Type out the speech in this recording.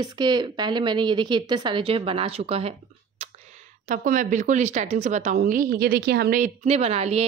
इसके पहले मैंने ये देखिए इतने सारे जो है बना चुका है, तो आपको मैं बिल्कुल स्टार्टिंग से बताऊंगी। ये देखिए हमने इतने बना लिए।